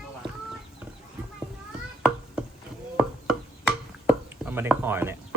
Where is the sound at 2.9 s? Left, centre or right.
Centre.